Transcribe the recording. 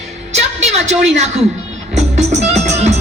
ચપટીમાં ચોળી નાખું.